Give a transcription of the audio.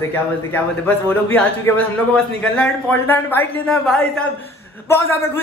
क्या बोलते, बस वो लोग भी आ चुके हैं, बस हम लोग को बस निकलना है, पहुंचना है, बाइक लेना है। भाई साहब बहुत ज्यादा खुश।